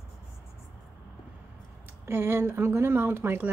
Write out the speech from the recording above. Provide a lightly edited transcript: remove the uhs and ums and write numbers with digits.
And I'm gonna mount my